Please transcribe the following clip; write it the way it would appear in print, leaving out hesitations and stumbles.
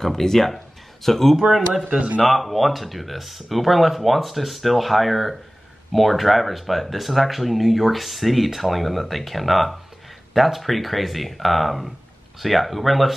Companies, yeah. So Uber and Lyft does not want to do this. Uber and Lyft wants to still hire more drivers, but this is actually New York City telling them that they cannot. That's pretty crazy. So yeah, Uber and Lyft.